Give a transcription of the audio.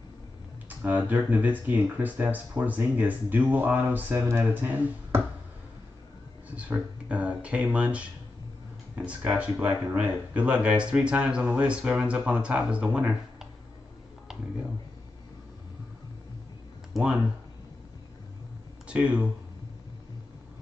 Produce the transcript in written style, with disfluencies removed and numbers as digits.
Dirk Nowitzki and Kristaps Porzingis, dual auto, 7 out of 10. This is for K Munch and Scotchy Black and Red. Good luck, guys. 3 times on the list. Whoever ends up on the top is the winner. Here we go. 1, 2,